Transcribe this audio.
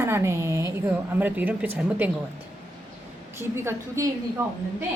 하나네. 이거 아무래도 이름표 잘못된 것 같아. 귀비가 두 개일 리가 없는데.